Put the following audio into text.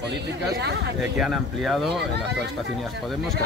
Políticas que han ampliado el actual espacio Unidas Podemos.